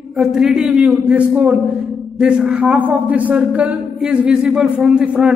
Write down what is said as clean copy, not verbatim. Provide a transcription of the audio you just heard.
A 3D view, this cone, this half of the circle is visible from the front.